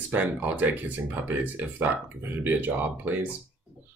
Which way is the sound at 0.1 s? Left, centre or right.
Right.